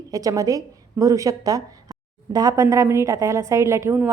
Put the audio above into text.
याच्यामध्ये भरू शकता. 10-15 मिनिट आता ह्याला साईडला ठेवून.